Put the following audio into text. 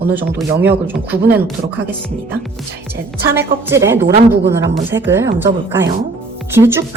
어느 정도 영역을 좀 구분해 놓도록 하겠습니다. 자, 이제 참외 껍질에 노란 부분을 한번 색을 얹어볼까요? 길쭉.